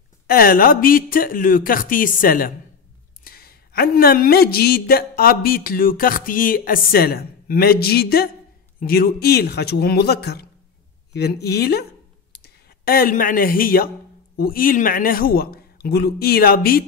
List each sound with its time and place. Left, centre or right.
0.3 s speech: left
12.3 s a sound: left
14.3 s speech: left